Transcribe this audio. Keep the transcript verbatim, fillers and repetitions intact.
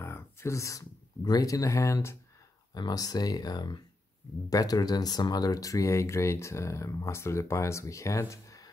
Uh, feels great in the hand, I must say, um, better than some other three A grade uh, Master Depailles we had.